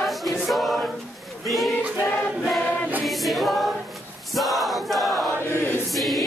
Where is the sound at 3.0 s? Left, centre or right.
Centre.